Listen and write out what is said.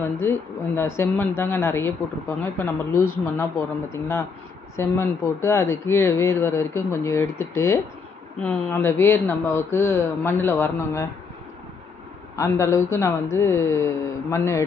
வந்து இந்த செம்மண் தாங்க நிறைய போட்டிருப்பாங்க. இப்போ நம்ம லூஸ் மண்ணாக போடுறோம் பார்த்திங்களா, செம்மண் போட்டு அது கீழே வேர் வர வரைக்கும் கொஞ்சம் எடுத்துட்டு அந்த வேர் நமக்கு மண்ணில் வரணுங்க. அந்த அளவுக்கு நான் வந்து மண்ணை.